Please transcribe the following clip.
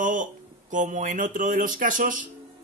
Como en otro de los casos.